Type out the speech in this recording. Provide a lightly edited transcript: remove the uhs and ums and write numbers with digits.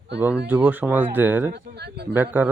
এবং যুব সমাজদের বেকার।